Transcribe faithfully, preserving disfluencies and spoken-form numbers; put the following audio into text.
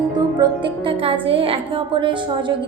কিন্তু প্রত্যেকটা কাজে একে অপরের সহযোগিতা।